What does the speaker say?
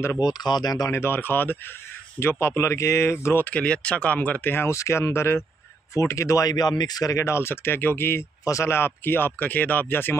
अंदर बहुत खाद हैं, दानेदार खाद जो पॉपुलर के ग्रोथ के लिए अच्छा काम करते हैं। उसके अंदर फूट की दवाई भी आप मिक्स करके डाल सकते हैं, क्योंकि फसल है आपकी, आपका खेत आप जैसी।